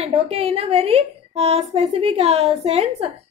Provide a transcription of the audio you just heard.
Okay, in a very specific sense.